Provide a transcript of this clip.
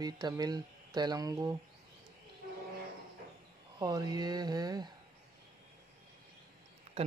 तमिल, तेलुगु और ये है।